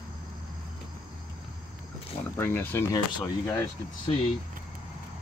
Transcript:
I want to bring this in here so you guys can see.